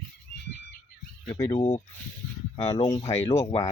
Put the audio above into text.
เดี๋ยวไปดู โรงไผ่ลวกหวาน